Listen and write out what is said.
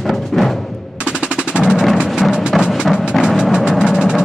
(no speech)